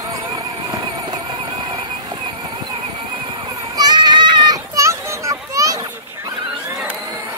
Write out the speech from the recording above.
Stop taking a picture.